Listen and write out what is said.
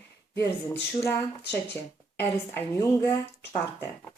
Wir sind Schüler. Trzecie. Er ist ein Junge. Czwarte.